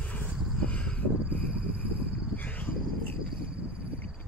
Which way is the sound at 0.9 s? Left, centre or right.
Left.